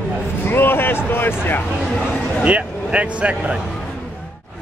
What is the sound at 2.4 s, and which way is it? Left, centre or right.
Speech, right.